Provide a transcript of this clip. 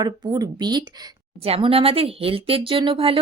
ভরপুর বিট যেমন আমাদের হেলথের জন্য ভালো।